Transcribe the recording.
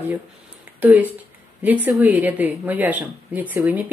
То есть лицевые ряды мы вяжем лицевыми.